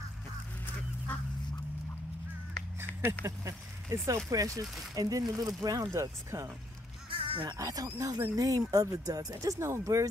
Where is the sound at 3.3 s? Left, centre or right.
Right.